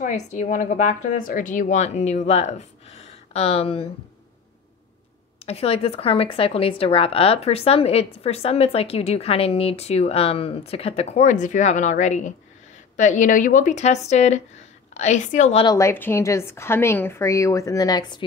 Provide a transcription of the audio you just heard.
Choice. Do you want to go back to this or do you want new love? I feel like this karmic cycle needs to wrap up. For some, it's like you do kind of need to cut the cords if you haven't already. But, you know, you will be tested. I see a lot of life changes coming for you within the next few